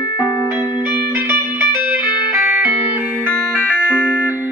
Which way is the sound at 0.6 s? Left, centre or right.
Right.